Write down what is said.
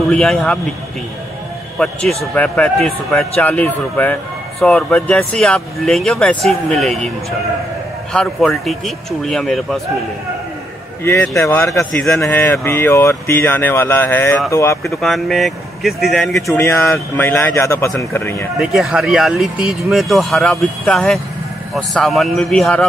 चूड़ियाँ यहाँ बिकती हैं 25 रुपये, 35 रुपये, 40 रुपये, 100 रुपये, जैसी आप लेंगे वैसी मिलेगी इंशाल्लाह। हर क्वालिटी की चूड़ियाँ मेरे पास मिलेंगी। ये त्यौहार का सीज़न है अभी और तीज आने वाला है, तो आपकी दुकान में किस डिज़ाइन की चूड़ियाँ महिलाएं ज़्यादा पसंद कर रही हैं? देखिए, हरियाली तीज में तो हरा बिकता है और सावन में भी हरा।